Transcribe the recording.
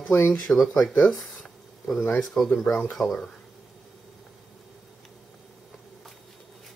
Dumplings should look like this with a nice golden brown color.